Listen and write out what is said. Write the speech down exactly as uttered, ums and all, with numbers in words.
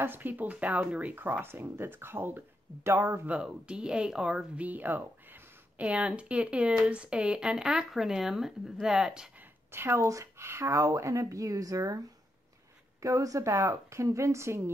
People's Boundary Crossing that's called DARVO, D A R V O. And it is a, an acronym that tells how an abuser goes about convincing